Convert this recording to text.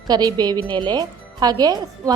ಕರಿಬೇವಿನ ಎಲೆ, ಹಾಗೆ.